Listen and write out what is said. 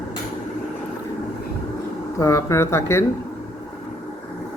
তো আপনারা থাকেন।